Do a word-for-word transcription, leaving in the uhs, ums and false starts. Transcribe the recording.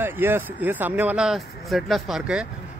ये ये सामने वाला सेटलर्स पार्क है।